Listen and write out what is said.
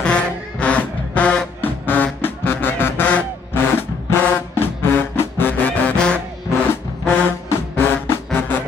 (no speech)